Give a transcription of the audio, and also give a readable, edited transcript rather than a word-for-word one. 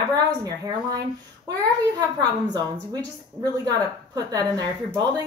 Eyebrows and your hairline, wherever you have problem zones, we just really gotta put that in there. If you're balding.